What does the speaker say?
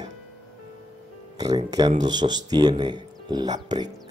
Renqueando sostiene la precaria.